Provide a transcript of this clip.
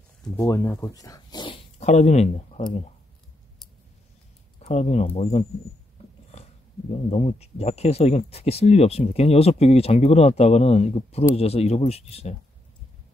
뭐가 있나 봅시다. 카라비너 있네. 카라비너. 카라비너 뭐 이건 너무 약해서 이건 특히 쓸 일이 없습니다. 괜히 6벽에 장비 걸어놨다가는 이거 부러져서 잃어버릴 수도 있어요.